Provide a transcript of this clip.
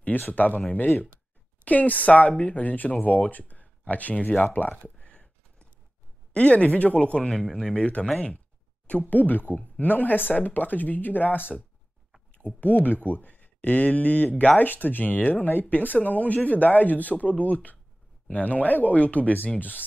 Isso estava no e-mail. Quem sabe a gente não volte a te enviar a placa. E a NVIDIA colocou no e-mail também que o público não recebe placa de vídeo de graça. O público, ele gasta dinheiro, né, e pensa na longevidade do seu produto, né? Não é igual o youtuberzinho de